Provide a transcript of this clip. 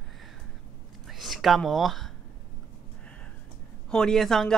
しかも、堀江さんが。